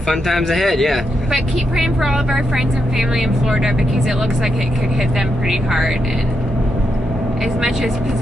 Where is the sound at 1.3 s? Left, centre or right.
Centre.